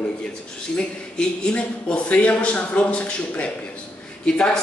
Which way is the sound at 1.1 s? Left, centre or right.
Centre.